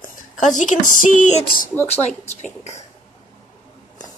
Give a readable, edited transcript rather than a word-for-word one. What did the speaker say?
Because you can see it looks like it's pink.